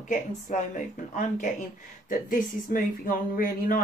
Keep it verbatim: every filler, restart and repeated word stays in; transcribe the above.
Getting slow movement. I'm getting that this is moving on really nicely.